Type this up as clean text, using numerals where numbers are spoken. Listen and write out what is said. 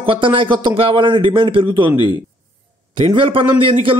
కొత్త నాయకత్వం కావాలని డిమాండ్ పెరుగుతోంది. 2019 ఎన్నికల్లో.